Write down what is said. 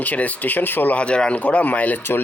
Registration, 16,000 run করা, mileage 40।